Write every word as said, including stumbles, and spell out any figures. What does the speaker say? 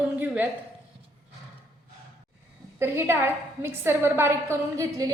घेऊयात. तर ही डाळ मिक्सरवर बारीक करून घेतलेली.